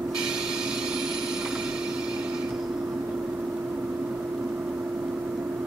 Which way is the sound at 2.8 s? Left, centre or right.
Centre.